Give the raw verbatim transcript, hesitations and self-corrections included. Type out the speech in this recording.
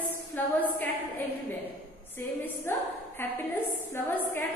Flowers scatter everywhere. Same is the happiness, flowers scatter.